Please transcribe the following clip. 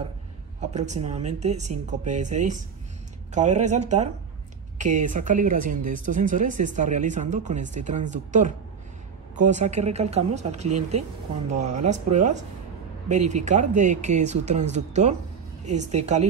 Aproximadamente 5 PSI. Cabe resaltar que esa calibración de estos sensores se está realizando con este transductor, cosa que recalcamos al cliente cuando haga las pruebas, verificar de que su transductor esté calibrado.